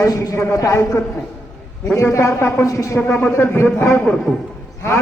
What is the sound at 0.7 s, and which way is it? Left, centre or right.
A man's voice, left.